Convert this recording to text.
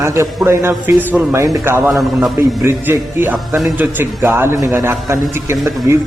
నాకు ఎప్పుడైనా peaceful mind కావాలనుకున్నప్పుడు ఈ బ్రిడ్జ్ ఎక్కి అక్కడి నుంచి వచ్చే గాలిని కానీ అక్కడి నుంచి కిందకి వ్యూ.